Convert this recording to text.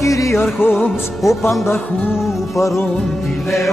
Κυριαρχός ο πανταχού παρών.